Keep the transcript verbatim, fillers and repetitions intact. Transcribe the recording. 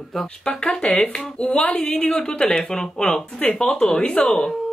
Spacca il telefono, uguale identico al tuo telefono, o no? Tutte le foto, visto?